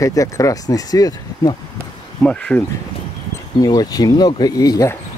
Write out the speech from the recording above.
Хотя красный свет, но машин не очень много, и я